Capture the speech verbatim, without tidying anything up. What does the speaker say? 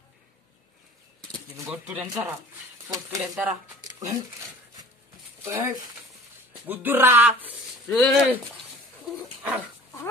నిన్ను కొట్టుడు ఎంతరా, కొట్టుడు ఎంతరా, గుద్దుర్రా.